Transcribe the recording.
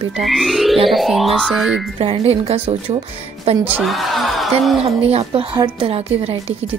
पेठा यहाँ का फेमस है, एक ब्रांड है इनका, सोचो पंछी। Then हमने यहाँ पर हर तरह की वैरायटी की।